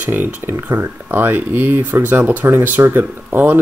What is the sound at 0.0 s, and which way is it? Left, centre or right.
Speech, right.